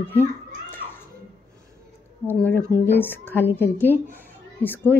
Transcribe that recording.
और मैं रखूँगी इस खाली करके इसको।